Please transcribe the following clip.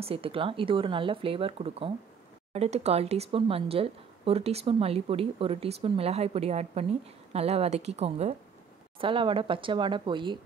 சேர்த்துக்கலாம். இது ஒரு நல்ல ஃப்ளேவர் கொடுக்கும். அடுத்து 1/4 டீஸ்பூன் மஞ்சள், 1 டீஸ்பூன் மல்லிப்பொடி, 1 டீஸ்பூன் மிளகாய் பொடி ஆட் பண்ணி நல்லா வதக்கிக்கோங்க. மசாலா வாடை பச்சை வாடை போய்.